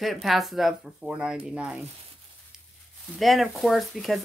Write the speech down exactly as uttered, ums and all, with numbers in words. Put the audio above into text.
Couldn't pass it up for four ninety-nine. Then, of course, because